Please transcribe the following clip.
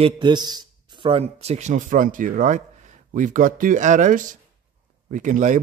Get this front sectional front view, right? We've got two arrows. We can label.